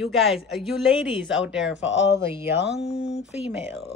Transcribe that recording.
You guys, you ladies out there, for all the young females.